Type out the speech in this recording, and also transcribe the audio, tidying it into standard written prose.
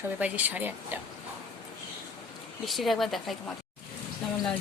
সবে বাজে 8:30। বৃষ্টিটা একবার দেখাই তোমাদের কেমন লাগছে।